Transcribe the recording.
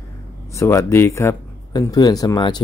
สวัสดีครับเพื่อนๆสมาชิก